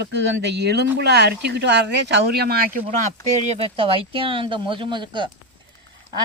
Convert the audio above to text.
அந்த எலும்புல அரிச்சிக்கிட்டு வர்றதே சௌரியமாக்கி விடும். அப்பேரிய பெற்ற வைத்தியம் அந்த மொசு மொசுக்கு.